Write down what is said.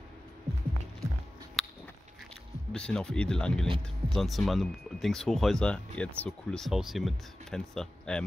Ein bisschen auf edel angelehnt. Sonst immer nur Dings Hochhäuser, jetzt so cooles Haus hier mit Fenster.